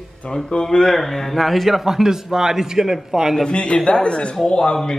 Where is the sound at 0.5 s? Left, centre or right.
Left; by 3.3 s centre.